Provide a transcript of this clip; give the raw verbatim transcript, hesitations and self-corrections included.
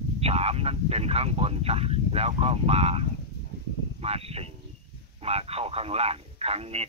สามนั้นเป็นข้างบนซะแล้วก็มา มาสี่ มาเข้าข้างล่างครั้งนี้